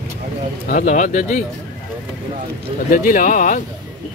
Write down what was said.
हाथ लगाओ अध्यक्ष जी, अध्यक्ष जी लगाओ हाथ।